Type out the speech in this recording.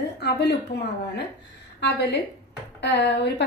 അവലുപ്പുമാവാണ്. അവല് ഒരു